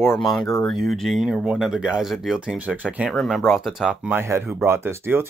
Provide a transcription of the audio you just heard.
Warmonger or Eugene or one of the guys at Deal Team 6. I can't remember off the top of my head who brought this deal to